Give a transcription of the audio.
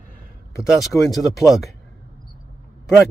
But that's going to the plug.